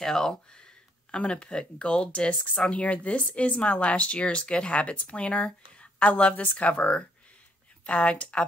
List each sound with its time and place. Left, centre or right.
0.0 s speech: centre